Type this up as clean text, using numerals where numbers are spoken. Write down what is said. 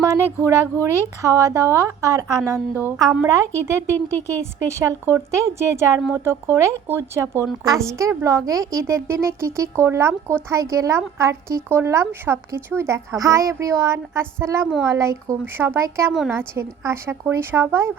মানে ঘোরাঘুরি, খাওয়া দাওয়া আর আনন্দ। আমরা ঈদের দিনটিকে স্পেশাল করতে যে যার মতো করে উদযাপন করি। আজকের ব্লগে ঈদের দিনে কি কি করলাম, কোথায় গেলাম আর কি করলাম সবকিছুই দেখাবো। হাই এভরিওয়ান, আসসালামু আলাইকুম। সবাই কেমন আছেন? আশা করি সবাই